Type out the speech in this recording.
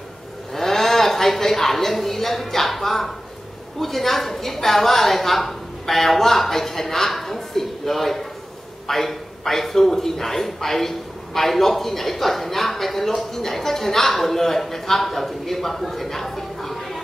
ใครเคยอ่านเรื่องนี้แล้วรู้จักว่า ผู้ชนะ10 ทิศแปลว่าอะไรครับ แปลว่าไปชนะทั้ง10เลย ไปสู้ที่ไหน ไปรบที่ไหนก็ชนะ ไปทะลบที่ไหนก็ชนะหมดเลยนะครับ เราจึงเรียกว่าผู้ชนะ10 ทิศ